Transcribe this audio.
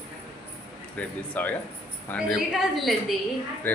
రేపు తీస్తావా? రేపు గాజులండి.